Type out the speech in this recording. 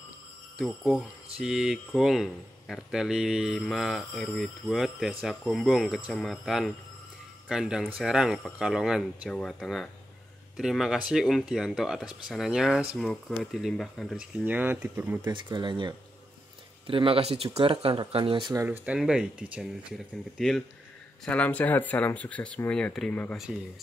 Dukuh Sigong, RT 5 RW 2, Desa Gombong, Kecamatan Kandang Serang, Pekalongan, Jawa Tengah. Terima kasih Om Dianto atas pesanannya, semoga dilimpahkan rezekinya, dipermudah segalanya. Terima kasih juga rekan-rekan yang selalu standby di channel Juragan Bedil. Salam sehat, salam sukses semuanya. Terima kasih.